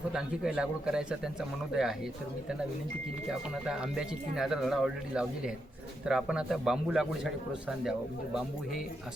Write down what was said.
आणखी काही लागवड करायचा त्यांचा मनोदय आहे. तर मी त्यांना विनंती केली की आपण आता आंब्याची 3000 झाडं ऑलरेडी लावलेली आहेत, तर आपण आता बांबू लागवडीसाठी प्रोत्साहन द्यावं. म्हणजे बांबू हे.